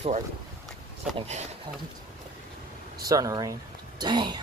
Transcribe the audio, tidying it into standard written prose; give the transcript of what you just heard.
Before something happens. It's starting to rain. Damn.